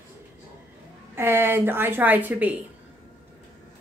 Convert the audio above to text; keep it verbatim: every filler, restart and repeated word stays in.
And I try to be.